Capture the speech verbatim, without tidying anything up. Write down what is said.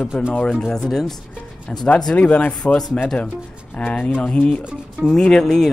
Entrepreneur in residence. And so that's really when I first met him. And you know, he immediately, you